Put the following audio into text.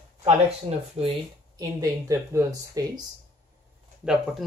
Collection of fluid in the interpleural space. The